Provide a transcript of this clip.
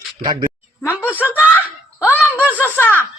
ডাক দে। মাম্পু চাচা, ও মাম্পু চাচা।